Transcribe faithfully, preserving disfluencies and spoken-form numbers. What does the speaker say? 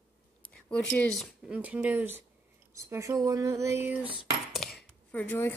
which is Nintendo's special one that they use for Joy-Con.